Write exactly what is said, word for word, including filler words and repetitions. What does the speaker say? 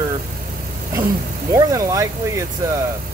More than likely, it's a.